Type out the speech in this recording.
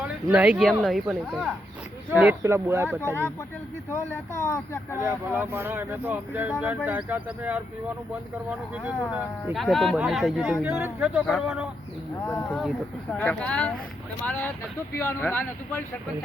નહીં, ગેમ નહીં, પણ એ કઈ નેટ પેલા બોલાય પતાવી દીધું. પટેલ કી થો લેતા આવો, ચેક અલ્યા ભલા માણા, અમે તો સમજાય સમજાઈને ટાંકા, તમે યાર પીવાનું બંધ કરવાનું કીધું તું ને. એક તો બંધ થઈ ગયું તો. કેવી રીતે ખેતો કરવાનો? બંધ થઈ ગયું તો. કાકા, તમારે નતું પીવાનું, આ નતું પડ્યું સરપંચ.